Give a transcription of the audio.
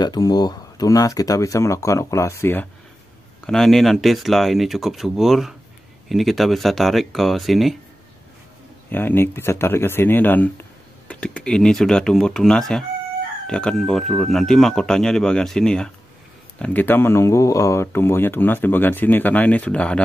Tumbuh tunas, kita bisa melakukan okulasi ya. Karena ini nanti setelah ini cukup subur, ini kita bisa tarik ke sini ya, ini bisa tarik ke sini, dan ketika ini sudah tumbuh tunas ya, dia akan bawa turun. Nanti mahkotanya di bagian sini ya. Dan kita menunggu tumbuhnya tunas di bagian sini karena ini sudah ada.